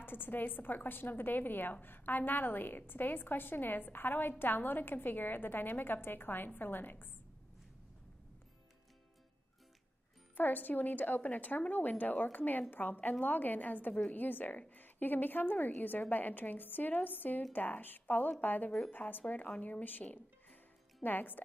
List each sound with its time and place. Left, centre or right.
0.0 s a woman's voice: left
10.3 s a woman's voice: left